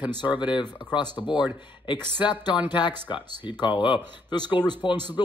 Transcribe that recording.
Conservative across the board, except on tax cuts. He'd call, oh, fiscal responsibility.